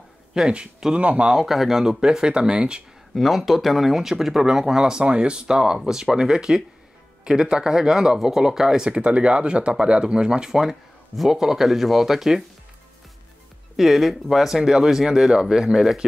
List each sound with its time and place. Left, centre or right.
0.5 s speech: right
1.3 s speech: centre
3.2 s speech: centre
13.7 s speech: centre